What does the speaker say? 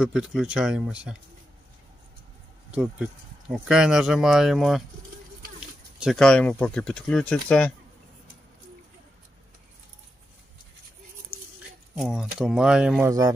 Підключаємося. Тут ОК нажимаємо. Чекаємо, поки підключиться. О, то маємо зараз.